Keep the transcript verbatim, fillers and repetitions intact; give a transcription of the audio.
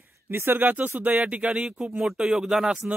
निसर्गाचं सुद्धा या ठिकाणी खूप मोठं योगदान असणं.